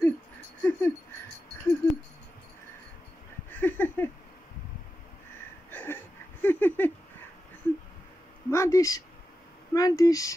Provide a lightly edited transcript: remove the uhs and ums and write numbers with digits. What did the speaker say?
Mantis, Mantis.